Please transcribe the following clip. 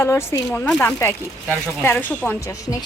Salwar same ওড়না, দামটা একই। 1350। 1350। নেক্সট।